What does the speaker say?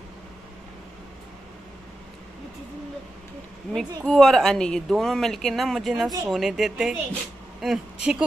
मिक्कू और अनी ये दोनों मिलके ना मुझे ना सोने देते। छींकू।